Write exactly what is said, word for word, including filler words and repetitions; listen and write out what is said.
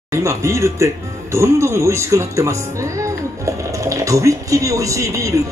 今ビールってどんどん美味しくなってます。とびっきり美味しいビール。